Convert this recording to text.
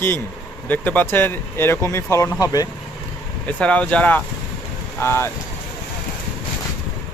King দেখতে পাচ্ছেন, এরকমই ফলন হবে। এছাড়াও যারা